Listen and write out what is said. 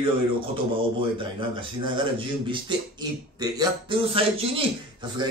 いろいろ言葉を覚えたりなんかしながら準備していってやってる最中に、さすがに。